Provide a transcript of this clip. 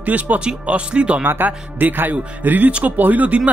त्यसपछि असली धमाका देखायो। रिलिजको पहिलो दिनमा।